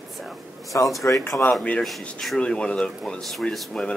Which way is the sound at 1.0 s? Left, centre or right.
Left.